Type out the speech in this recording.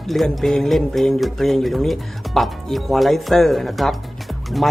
เลื่อนเพลงเล่นเพลงหยุดเพลงอยู่ตรงนี้ ปรับ Equalizer นะครับ